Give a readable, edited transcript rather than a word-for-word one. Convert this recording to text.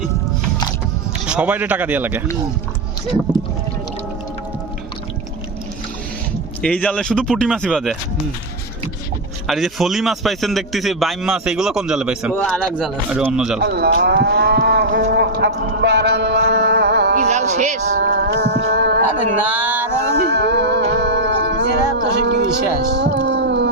সবাই টাকা দেওয়া লাগে। এই জালে শুধু পুঁটি মাছই বাজে। আর এই যে ফলি মাছ পাইছেন দেখতেছি, বাইম মাছ, এগুলো কোন জালে পাইছেন? ও আর এক জাল আছে। আর অন্য জাল। কি জাল শেষ? আরে না রে, এরা তো শিগগিরই শেষ।